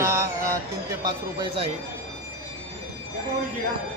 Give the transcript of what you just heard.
हा 3 ते 5 रुपयाचा आहे.